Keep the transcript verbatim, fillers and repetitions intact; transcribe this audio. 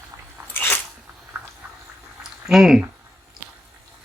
Hmm.